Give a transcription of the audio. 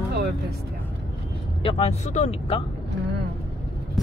왜 베스트야? 약간 수도니까.